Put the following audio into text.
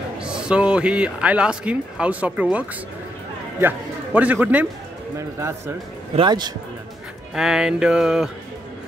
So I'll ask him how software works. Yeah. What is your good name? My name is Raj, sir. Raj. Yeah. And